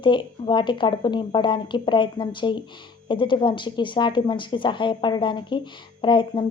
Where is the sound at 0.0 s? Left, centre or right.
Centre.